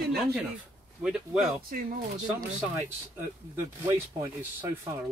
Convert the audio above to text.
Long enough. Well, Two more, some sites, the waste point is so far.